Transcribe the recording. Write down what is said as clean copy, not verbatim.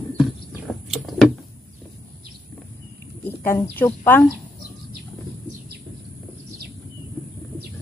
Ikan cupang.